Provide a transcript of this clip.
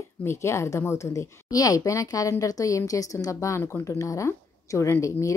మీకే అర్థమవుతుంది. ఈ అయిపోయిన క్యాలెండర్తో ఏం చేస్తుందబ్బా అనుకుంటున్నారా? చూడండి మీరే.